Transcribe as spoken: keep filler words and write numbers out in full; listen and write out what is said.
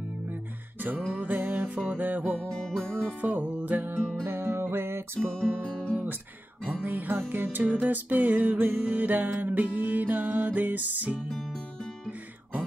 So therefore the wall will fall down now exposed. Only hearken to the Spirit and be not deceived.